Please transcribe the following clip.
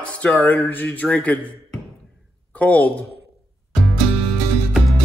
Star Energy drink cold.